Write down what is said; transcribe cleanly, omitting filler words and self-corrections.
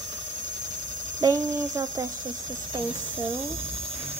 Bem-vindos ao teste de suspensão.